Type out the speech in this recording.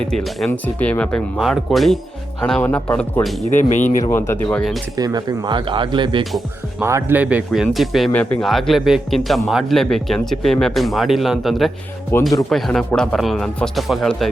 ರೀತಿ ಇಲ್ಲ. NCPI mapping ಮಾಡ್ಕೊಳ್ಳಿ, ಹಣವನ್ನು ಪಡೆದುಕೊಳ್ಳಿ. ಇದೇ ಮೇಯ್ನ್ ಇರುವಂಥದ್ದು. ಇವಾಗ NCPI mapping ಆಗಲೇಬೇಕು, ಮಾಡಲೇಬೇಕು. NCPI mapping ಆಗಲೇಬೇಕಿಂತ ಮಾಡಲೇಬೇಕು. NCPI mapping ಮಾಡಿಲ್ಲ ಅಂತಂದರೆ ₹1 ಹಣ ಕೂಡ ಬರಲ್ಲ. ನಾನು first of all ಹೇಳ್ತಾ.